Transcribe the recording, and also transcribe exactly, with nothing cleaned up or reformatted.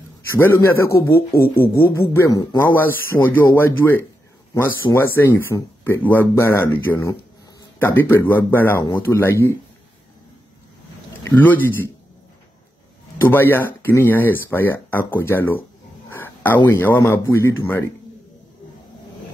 Ṣùgbọ́n ẹlòmíì afẹ́ kó bo ògo búgbẹ̀mù, wọ́n á wá sún ọjọ́ iwájú ẹ̀, wọ́n á sún wá sẹ́yìn fún pẹ̀lú agbára àlùjọ̀nú tàbí pẹ̀lú agbára àwọn tó láyé. Lójijì tó bá yá, kíní yẹn á expire, á kọjá lọ, àwọn èèyàn wá máa bú Elédùmarè.